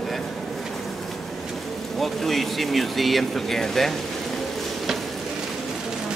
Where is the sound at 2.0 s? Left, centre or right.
Centre.